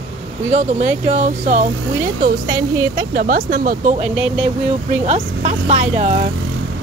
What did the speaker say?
We go to metro, so we need to stand here, take the bus number 2, and then they will bring us pass by the.